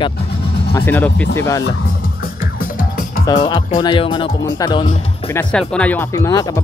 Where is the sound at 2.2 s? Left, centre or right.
Left.